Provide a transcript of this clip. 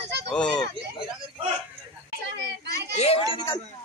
हो.